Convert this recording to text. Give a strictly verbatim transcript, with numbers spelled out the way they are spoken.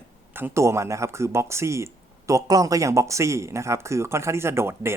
ทั้งตัวมันนะครับ คือ boxy ตัวกล้องก็ยัง boxy นะครับ คือค่อนข้างที่จะโดดเด่น